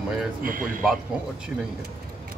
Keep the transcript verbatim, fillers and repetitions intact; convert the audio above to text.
मैं इसमें कोई बात कहूँ अच्छी नहीं है।